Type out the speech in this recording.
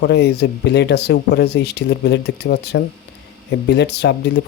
পরে এই যে ব্লেড আছে উপরে, যে স্টিলের ব্লেড দেখতে পাচ্ছেন, এই ব্লেড চাপ দিলে।